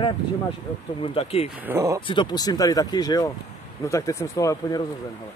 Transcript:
Protože máš, to mluvím taky, si to pustím tady taky, že jo? No tak teď jsem z toho úplně rozhozen, hele.